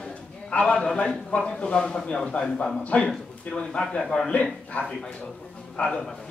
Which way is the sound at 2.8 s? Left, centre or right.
Left.